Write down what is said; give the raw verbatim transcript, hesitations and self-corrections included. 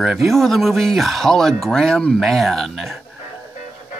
Review of the movie Hologram Man.